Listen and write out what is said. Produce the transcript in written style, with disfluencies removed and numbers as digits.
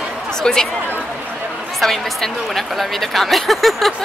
Scusi, stavo investendo una con la videocamera.